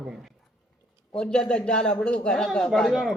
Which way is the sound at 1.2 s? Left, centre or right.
Centre.